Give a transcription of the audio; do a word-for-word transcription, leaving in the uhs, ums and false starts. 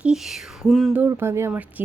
কি সুন্দরভাবে আমার।